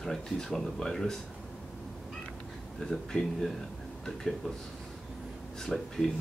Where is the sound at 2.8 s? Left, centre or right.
Centre.